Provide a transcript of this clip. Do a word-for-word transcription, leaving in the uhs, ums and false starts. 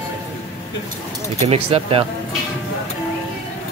You can mix it up now.